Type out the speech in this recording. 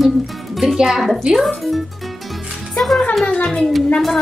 Obrigada, viu? Se eu colocar meu nome na